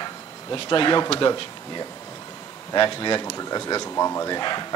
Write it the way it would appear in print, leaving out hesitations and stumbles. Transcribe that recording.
That's straight your production. Yeah. Actually, that's Obama there.